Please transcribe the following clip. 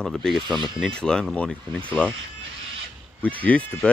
One of the biggest on the peninsula, in the Mornington Peninsula, which used to